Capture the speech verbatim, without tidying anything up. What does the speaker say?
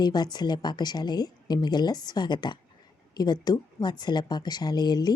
ವಾತ್ಸಲ್ಯ ಪಾಕಶಾಲೆಗೆ ನಿಮಗೆಲ್ಲ ಸ್ವಾಗತ. ಇವತ್ತು ವಾತ್ಸಲ್ಯ ಪಾಕಶಾಲೆಯಲ್ಲಿ.